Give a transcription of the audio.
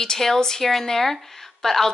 Details here and there, but I'll